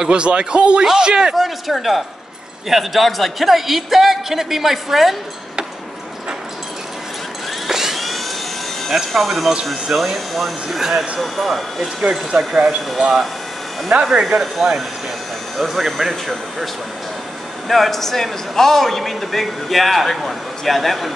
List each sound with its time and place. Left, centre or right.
0.1 s speech: right
1.3 s a man's voice: centre
7.6 s vehicle: centre
8.8 s a man's voice: centre
12.0 s speech: centre
13.9 s speech: right
14.4 s a man's voice: centre
17.6 s a man's voice: centre